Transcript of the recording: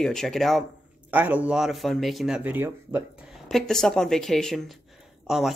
Check it out. I had a lot of fun making that video, but picked this up on vacation. I